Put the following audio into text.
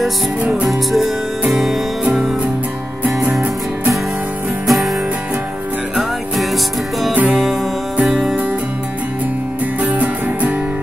For two. And I kissed the bottle.